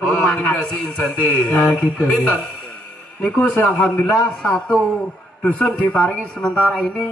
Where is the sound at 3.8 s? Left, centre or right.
Centre.